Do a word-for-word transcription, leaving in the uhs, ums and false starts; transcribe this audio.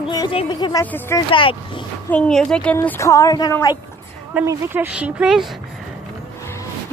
Music because my sister's like playing music in this car and I don't like the music that she plays.